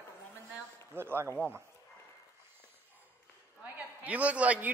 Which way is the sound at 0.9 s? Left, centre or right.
Right.